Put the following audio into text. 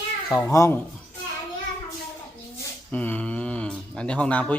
สองห้อง แต่อันนี้เราทำไปแบบนี้ อันนี้ห้องน้ำผู้